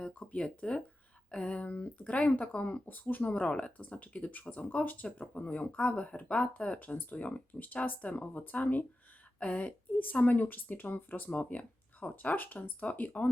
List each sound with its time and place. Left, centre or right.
0.2 s speech: centre
6.7 s speech: left